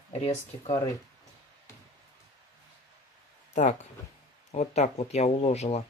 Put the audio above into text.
Резки коры. Так, вот так вот я уложила.